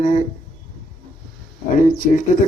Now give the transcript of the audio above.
आणि चेष्टा तर.